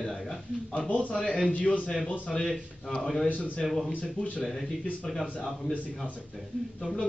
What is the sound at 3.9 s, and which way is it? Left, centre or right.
Speech, left.